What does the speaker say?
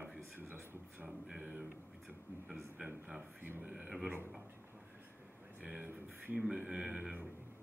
Jest zastępca wiceprezydenta FIM Europa. FIM.